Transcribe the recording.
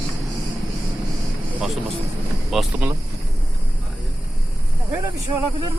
Bastım bastım. Bastı mı lan? Böyle bir şey olabilir mi?